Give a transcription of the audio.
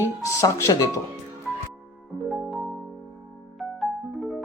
साक्ष देतो.